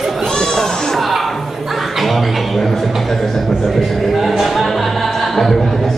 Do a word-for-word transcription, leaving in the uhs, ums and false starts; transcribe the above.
Nuevamente, buenas noches, gracias por estar presente. La pregunta.